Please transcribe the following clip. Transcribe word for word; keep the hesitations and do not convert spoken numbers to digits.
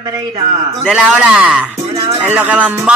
De la ola. Es lo que mambo.